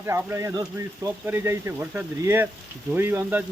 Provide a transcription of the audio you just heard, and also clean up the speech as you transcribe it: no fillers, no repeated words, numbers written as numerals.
આપણે અહીંયા 10 minute stop કરી જાય છે. વરસાદ રીએ જોઈ અંદાજ.